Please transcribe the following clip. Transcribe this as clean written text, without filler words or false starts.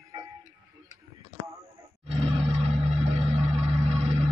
(no speech)